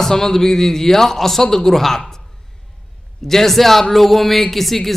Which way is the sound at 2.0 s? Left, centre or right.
Centre.